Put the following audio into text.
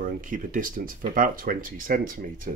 And keep a distance of about 20 centimeters.